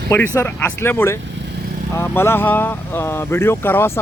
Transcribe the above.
परिसर असल्यामुळे मला हा व्हिडिओ करावासा.